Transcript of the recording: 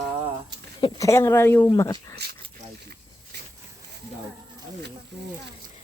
Kayang rayuma. Daw. Ano ito?